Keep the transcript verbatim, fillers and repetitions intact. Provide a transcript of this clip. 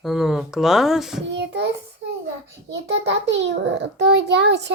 Ну, клас. І то все я. І то тато, і то я.